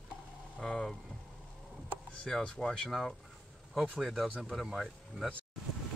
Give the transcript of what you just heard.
See how it's washing out? Hopefully it doesn't, but it might. And that's.